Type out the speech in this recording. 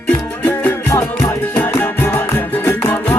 ভালোবাসায় আমার এমন।